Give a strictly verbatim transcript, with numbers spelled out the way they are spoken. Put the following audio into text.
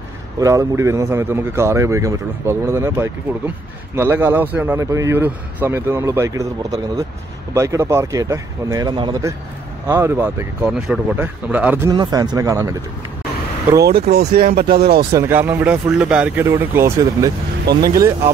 ഒരാളും കൂടി വരുന്ന സമയത്ത് നമുക്ക് കാറേ ഉപയോഗിക്കാൻ പറ്റുള്ളൂ. അപ്പോൾ അതുകൊണ്ട് തന്നെ ബൈക്ക് കൊടുക്കും. നല്ല കാലാവസ്ഥ കൊണ്ടാണ് ഇപ്പം ഈ ഒരു സമയത്ത് നമ്മൾ ബൈക്ക് എടുത്തിട്ട് പുറത്തിറങ്ങുന്നത്. ബൈക്ക് ഇവിടെ പാർക്ക് ചെയ്യട്ടെ. അപ്പോൾ നേരെ നടന്നിട്ട് ആ ഒരു ഭാഗത്തേക്ക് കോർണിഷിലോട്ട് പോട്ടെ, നമ്മുടെ അർജന്റീന ഫാൻസിനെ കാണാൻ വേണ്ടിയിട്ട്. റോഡ് ക്രോസ് ചെയ്യാൻ പറ്റാത്തൊരവസ്ഥയാണ്. കാരണം ഇവിടെ ഫുള്ള് ബാരിക്കേഡ് കൊണ്ട് ക്ലോസ് ചെയ്തിട്ടുണ്ട്. ഒന്നെങ്കിൽ.